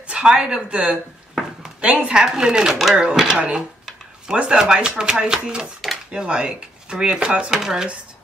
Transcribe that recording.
Tired of the things happening in the world, honey. What's the advice for Pisces? You're like Three of Cups reversed.